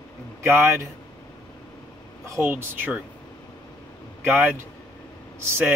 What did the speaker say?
God holds true. God said.